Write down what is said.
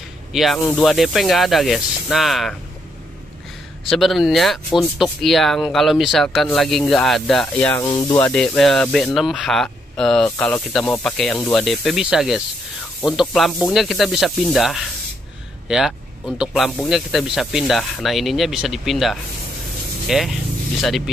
Yang 2DP nggak ada guys. Nah, sebenarnya untuk yang kalau misalkan lagi nggak ada yang 2D B6H, kalau kita mau pakai yang 2DP bisa guys. Untuk pelampungnya kita bisa pindah ya. Untuk pelampungnya kita bisa pindah. Nah, ininya bisa dipindah. Oke, bisa dipindah.